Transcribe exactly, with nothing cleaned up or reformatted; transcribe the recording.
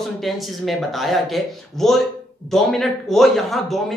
Sentences में बताया कि वो दो मिनट वो यहाँ दो मिनट।